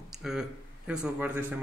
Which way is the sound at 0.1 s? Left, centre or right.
Centre.